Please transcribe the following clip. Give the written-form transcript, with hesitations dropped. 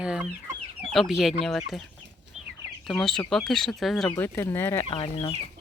об'єднувати. Тому що поки що це зробити нереально.